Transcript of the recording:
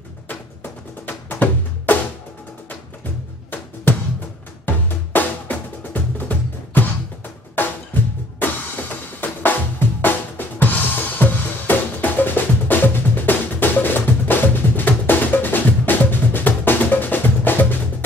(no speech)